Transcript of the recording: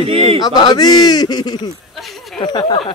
अब भाभी।